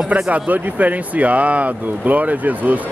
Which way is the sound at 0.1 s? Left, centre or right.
Right.